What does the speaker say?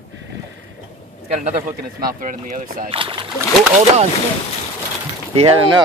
It's got another hook in its mouth right on the other side. Oh, hold on. He had enough.